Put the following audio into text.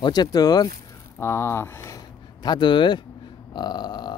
어쨌든 다들.